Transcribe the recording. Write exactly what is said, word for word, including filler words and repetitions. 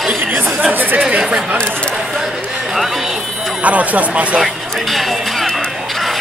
You could use it as a sixteen frame punish. I don't trust myself.